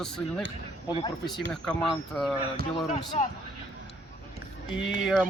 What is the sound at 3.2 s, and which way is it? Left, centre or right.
Speech, left.